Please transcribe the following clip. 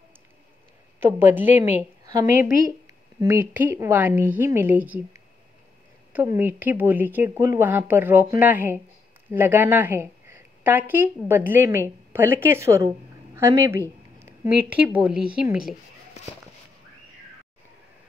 तो बदले में हमें भी मीठी वाणी ही मिलेगी। तो मीठी बोली के गुल वहाँ पर रोपना है, लगाना है, ताकि बदले में फल के स्वरूप हमें भी मीठी बोली ही मिले।